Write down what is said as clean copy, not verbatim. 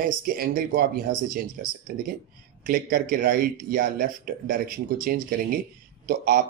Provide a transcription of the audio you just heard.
इसके एंगल को आप यहाँ से चेंज कर सकते हैं। देखिए, क्लिक करके राइट या लेफ्ट डायरेक्शन को चेंज करेंगे तो आप।